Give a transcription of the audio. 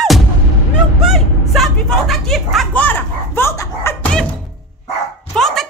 Meu pai! Sabe, volta aqui, agora! Volta aqui! Volta.